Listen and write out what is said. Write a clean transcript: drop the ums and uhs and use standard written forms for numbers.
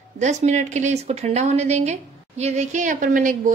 10 minute के लिए इसको ठंडा होने देंगे। ये देखिए, यहाँ पर मैंने एक बोल